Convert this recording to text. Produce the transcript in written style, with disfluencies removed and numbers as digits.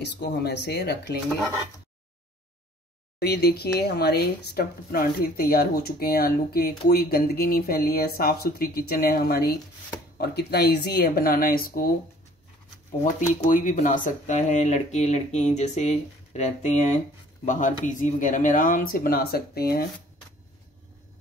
इसको हम ऐसे रख लेंगे। तो ये देखिए हमारे स्टफ्ड परांठे तैयार हो चुके हैं आलू के। कोई गंदगी नहीं फैली है, साफ सुथरी किचन है हमारी। और कितना इजी है बनाना इसको, बहुत ही कोई भी बना सकता है। लड़के लड़की जैसे रहते हैं बाहर पीजी वगैरह में, आराम से बना सकते हैं।